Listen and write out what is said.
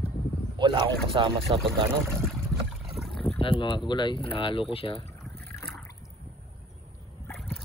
Wala akong kasama sa pag ano. Yan mga kagulay, nahalo ko siya.